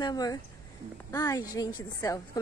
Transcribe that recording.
Né, amor? Ai, gente do céu.